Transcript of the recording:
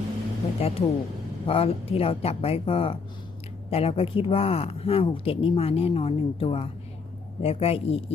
ก็จะถูก เพราะที่เราจับไว้ก็ แต่เราก็คิดว่า5 6 7นี่มาแน่นอนหนึ่งตัว แล้วก็อีก